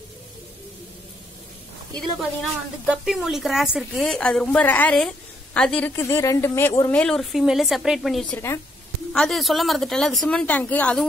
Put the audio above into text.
இதுல பாத்தீங்கன்னா வந்து கப்பி மொழி கிராஸ் இருக்கு. அது ரொம்ப ரேரு. அது இருக்குது. ரெண்டுமே ஒரு மேல் ஒரு ஃபீமேலு செப்பரேட் பண்ணி வச்சிருக்கேன். அது சொல்ல மறந்துட்டல, அது சிமெண்ட் டேங்க். அதுவும்.